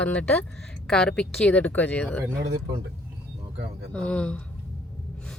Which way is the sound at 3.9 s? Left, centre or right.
Centre.